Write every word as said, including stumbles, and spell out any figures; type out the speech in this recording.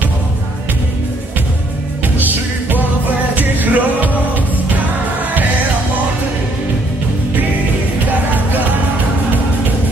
Шипов этих роз, аэропорты и города.